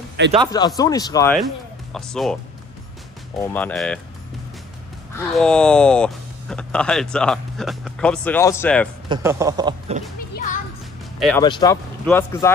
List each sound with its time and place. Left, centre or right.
0.2 s speech: right
0.7 s speech: centre
3.3 s speech: centre
5.3 s speech: centre
9.1 s speech: centre
10.3 s music: left
11.1 s speech: centre
11.4 s speech: centre